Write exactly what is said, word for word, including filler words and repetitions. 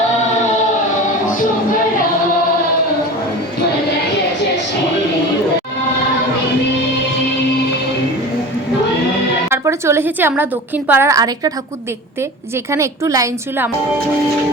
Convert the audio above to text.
তারপরে চলে এসেছি আমরা দক্ষিণ পাড়ার আরেকটা ঠাকুর দেখতে, যেখানে একটু লাইন ছিল।